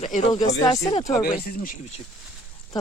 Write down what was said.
Erol, göstersene torbayı. Habersizmiş gibi çek.